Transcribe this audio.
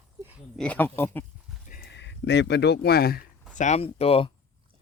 นี่ครับผม ในปลาดุกมาสามตัว